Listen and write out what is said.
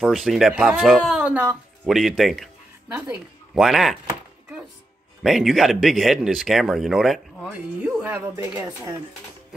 First thing that pops up? Hell no. What do you think? Nothing. Why not? Because. Man, you got a big head in this camera, you know that? Oh, you have a big ass head.